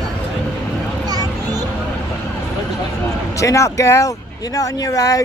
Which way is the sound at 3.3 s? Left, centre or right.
Left.